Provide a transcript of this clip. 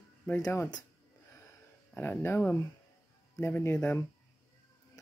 Really don't. I don't know them. Never knew them.